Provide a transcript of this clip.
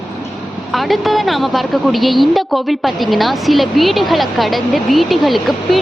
அடுத்ததை நாம் பார்க்கக்கூடிய இந்த கோவில் பார்த்தீங்கன்னா சில வீடுகளை கடந்து வீடுகளுக்கு.